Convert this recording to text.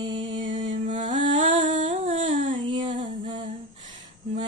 माया।